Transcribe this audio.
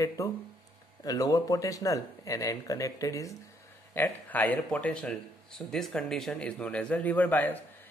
To a lower potential and unconnected is at higher potential. So this condition is known as a reverse bias.